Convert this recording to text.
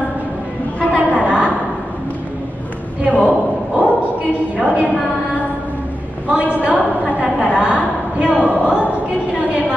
肩から手を大きく広げます。もう一度肩から手を大きく広げます。